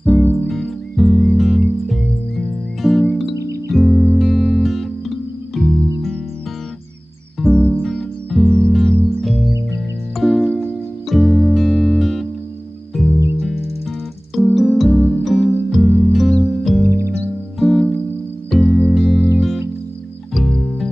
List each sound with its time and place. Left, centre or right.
0.2 s music: left
0.5 s music: centre
7.4 s music: left
7.8 s music: centre
8.5 s music: centre
9.2 s music: centre
14.3 s music: centre
20.3 s music: centre